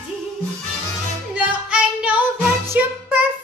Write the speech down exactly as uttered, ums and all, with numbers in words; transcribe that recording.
Now I know that you're perfect.